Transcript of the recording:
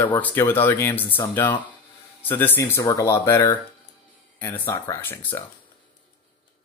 That works good with other games and some don't. So this seems to work a lot better, and it's not crashing, so.